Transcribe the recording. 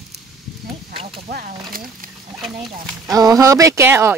ในขาวก็บ่เอาเด้ เอาแต่ในดำ อ๋อ เฮาไปแกะออก